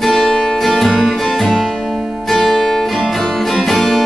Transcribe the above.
(no speech)